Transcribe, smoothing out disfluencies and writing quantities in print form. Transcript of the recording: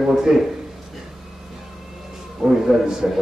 Te, oyo eza bisengo.